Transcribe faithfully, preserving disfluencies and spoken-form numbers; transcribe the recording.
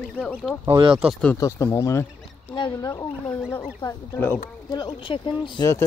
Little duck. Oh yeah, that's the that's the mum, innit? No, the little, no, the little, like, the little, little, the little chickens. Yeah,